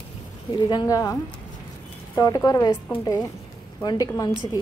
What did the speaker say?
ఈ విధంగా తోటకూర వేసుకుంటే ఒంటికి మంచిది.